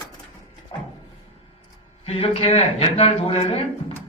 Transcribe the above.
이렇게 옛날 노래를